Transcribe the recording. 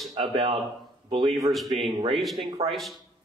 About believers being raised in Christ.